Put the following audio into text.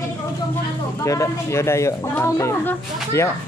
Yaudah, yaudah yuk pantai. Yuk.